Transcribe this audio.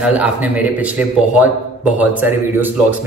आपने मेरे पिछले बहुत बहुत सारे वीडियोस व्लॉग्स।